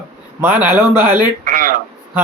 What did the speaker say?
मान हलवून राहिले. हा.